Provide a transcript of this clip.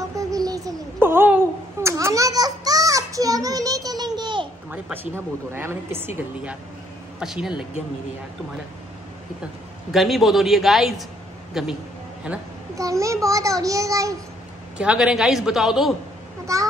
को भी ले चलेंगे। है ना दोस्तों, अच्छी को भी ले चलेंगे। तुम्हारे पसीना बहुत हो रहा है, मैंने किससी कर लिया, पसीना लग गया मेरे यार। तुम्हारा इतना गर्मी बहुत हो रही है गाइस, गर्मी है ना, गर्मी बहुत हो रही है गाइस। क्या करें गाइस बताओ तो, बताओ।